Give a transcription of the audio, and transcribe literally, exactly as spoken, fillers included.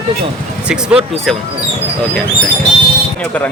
Six four two seven. Okay అండి, thank you. ఒక.